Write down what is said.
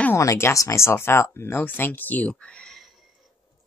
Don't want to gas myself out. No, thank you.